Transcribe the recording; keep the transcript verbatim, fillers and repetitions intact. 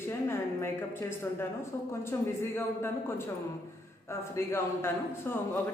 And makeup చేస్తుంటాను. So కొంచెం బిజీగా ఉంటాను, కొంచెం ఫ్రీగా ఉంటాను. సో.